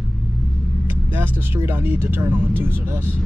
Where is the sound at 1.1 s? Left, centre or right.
Right.